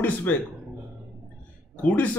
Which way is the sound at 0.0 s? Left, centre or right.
Left.